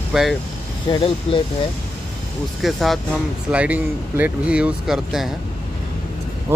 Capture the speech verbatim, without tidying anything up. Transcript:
Saddle plate है उसके साथ हम स्लाइडिंग प्लेट भी यूज़ करते हैं।